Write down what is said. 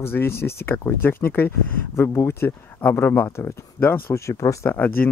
В зависимости, какой техникой вы будете обрабатывать. В данном случае просто один.